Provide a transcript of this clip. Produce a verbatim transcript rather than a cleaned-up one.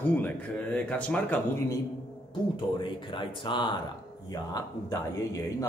Rachunek. Karczmarka mówi mi półtorej krajcara. Ja daję jej na